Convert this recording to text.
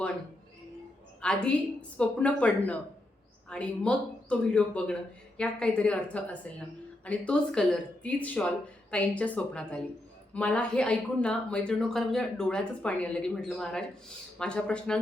पण आधी स्वप्न पडणं आणि मग तो व्हिडिओ बघणं यात काहीतरी अर्थ असेल ना. आणि तोच कलर, तीच शॉल ताईंच्या स्वप्नात आली. मला हे ऐकून ना मैत्रिणींनो, खरं म्हणजे डोळ्यातच पाणी आलं की म्हटलं, महाराज, माझ्या प्रश्नांचं.